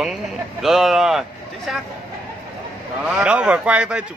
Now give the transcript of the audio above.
Rồi rồi rồi. Chính xác. Đâu phải quay tay chụp.